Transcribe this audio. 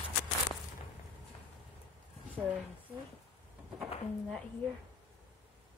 So you see, putting that here.